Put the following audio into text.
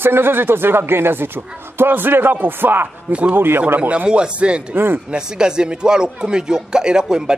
Sente zo zitozireka kugenda zityo, tozireka kufa, nkubulira. Namuwa sente, nasigaza emitwalo 10 gyokka era kwemba.